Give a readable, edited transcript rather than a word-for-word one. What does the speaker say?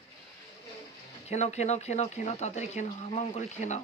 খেয়ে নাও, খেয়ে নাও, খেয়ে নাও, খেয়ে নাও, তাড়াতাড়ি খেয়ে নাও, হামাম করে খেয়ে নাও।